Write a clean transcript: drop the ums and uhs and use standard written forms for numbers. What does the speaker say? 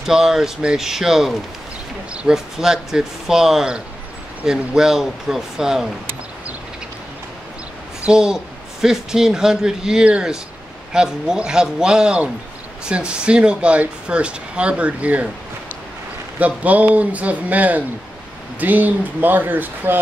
Stars may show, reflected far in well profound. Full 1500 years have wound since Cenobite first harbored here the bones of men deemed martyrs crowned.